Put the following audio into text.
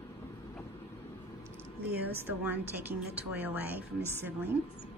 Leo's the one taking the toy away from his siblings.